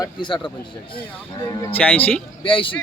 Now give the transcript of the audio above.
30 18 45. 86. 82.